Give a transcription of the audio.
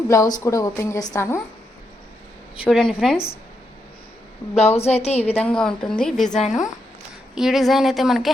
Blouse కూడా open చేస్తాను చూడండి ఫ్రెండ్స్. బ్లౌజ్ అయితే ఈ విధంగా ఉంటుంది డిజైను. ఈ డిజైన్ అయితే మనకి.